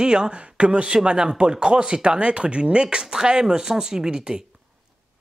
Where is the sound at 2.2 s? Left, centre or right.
Right.